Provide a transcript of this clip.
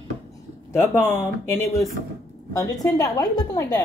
The bomb. And it was under $10. Why are you looking like that?